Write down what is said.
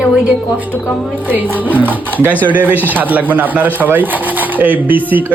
ওইটা কষ্ট কম হয় তো এই জন্য। গাইস ওইটা বেশি স্বাদ লাগবে না। আপনারা সবাই এই বিসি।